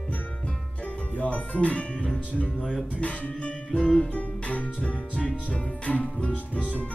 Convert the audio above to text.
Jeg er fuld hele tiden, og jeg er pisse ligeglad. Du er mentalitet som en fuldblods, ligesom.